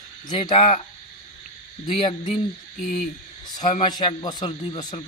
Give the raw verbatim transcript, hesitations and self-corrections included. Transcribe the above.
যেটা দুই একদিন কি ছয় মাস, এক বছর, দুই বছর।